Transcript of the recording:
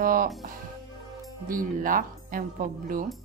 Lilla e un po' blu.